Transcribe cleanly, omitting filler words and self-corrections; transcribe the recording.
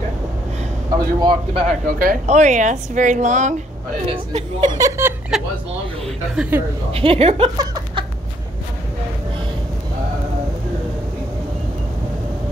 How was your walk to back, okay? Oh yes, very long. It is long. It was longer, but we cut the cars off.